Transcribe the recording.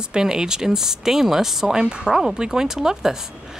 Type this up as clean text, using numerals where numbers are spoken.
Been aged in stainless, so I'm probably going to love this.